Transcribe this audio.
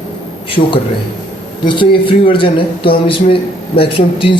Show कर रहे हैं। दोस्तों ये फ्री वर्जन है तो हम इसमें मैक्सिमम 3